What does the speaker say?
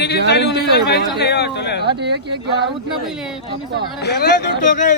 Guarantee. एक एक. उतना पहिले.